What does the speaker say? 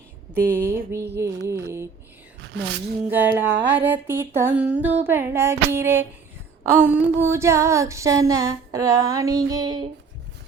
ದೇವಿಗೆ. ಮಂಗಳಾರತಿ ತಂದು ಬೆಳಗಿರೆ ಅಂಬುಜಾಕ್ಷನ ರಾಣಿಗೆ.